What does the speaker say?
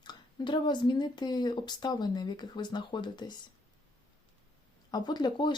Ну, треба змінити обставини, в яких ви знаходитесь. Або для когось.